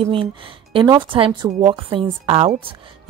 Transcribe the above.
Given enough time to work things out.